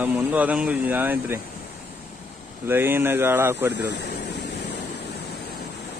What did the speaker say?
ಮುಂದೆ ಹೋದಂಗು ಜನ ಐತ್ರಿ, ಲೈನ್ ಗಾಳ ಹಾಕೊಡ್ತಿರಲ್.